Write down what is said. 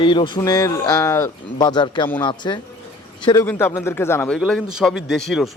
এই রসুনের বাজার কেমন আছে সেটাও কিন্তু আপনাদেরকে জানাবো। এগুলো কিন্তু সবই দেশি রসুন।